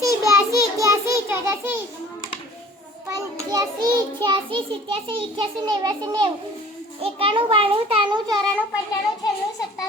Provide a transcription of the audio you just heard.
82, 83, 84, 85, 86, 87, 88, 89, 90, 91, 92, 93, 94, 95, 96, 97.